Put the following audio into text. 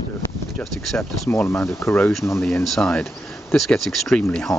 To just accept a small amount of corrosion on the inside. This gets extremely hot.